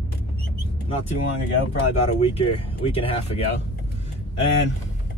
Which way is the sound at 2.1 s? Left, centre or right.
Centre.